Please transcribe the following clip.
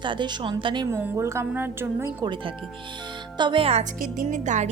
তাদের সন্তানের মঙ্গল কামনার জন্যই করে থাকে। তবে আজকের দিনে দাঁড়িয়ে।